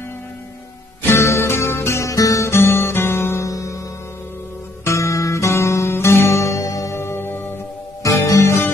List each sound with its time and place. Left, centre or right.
1.0 s music: left
3.4 s music: left
4.8 s music: left
7.0 s music: left
8.0 s music: left